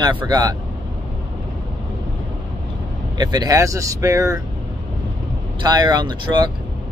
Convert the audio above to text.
I forgot. If it has a spare tire on the truck,